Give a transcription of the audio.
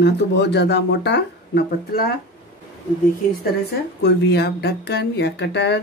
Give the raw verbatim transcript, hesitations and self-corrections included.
ना तो बहुत ज़्यादा मोटा ना पतला। देखिए इस तरह से कोई भी आप ढक्कन या कटर।